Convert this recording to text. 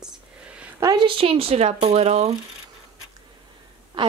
But I just changed it up a little. I